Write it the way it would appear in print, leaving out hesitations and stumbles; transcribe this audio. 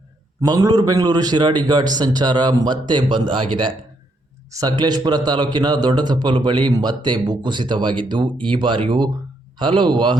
ಮಂಗಳೂರು ಬೆಂಗಳೂರು ಶಿರಾಡಿ ಘಾಟ್ ಸಂಚಾರ ಮತ್ತೆ ಬಂದ್ ಆಗಿದೆ. ಸಕಲೇಶಪುರ ತಾಲೂಕಿನ ದೊಡ್ಡತಪ್ಪಲು ಬಳಿ ಮತ್ತೆ ಭೂಕುಸಿತವಾಗಿದ್ದು, ಈ ಬಾರಿಯೂ ಹಲವು ವಾಹನ.